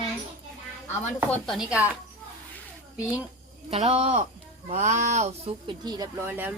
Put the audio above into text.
เอามาทุกคน ตอนนี้กะปิ้งกระรอก ว้าว สุกเป็นที่เรียบร้อยแล้ว.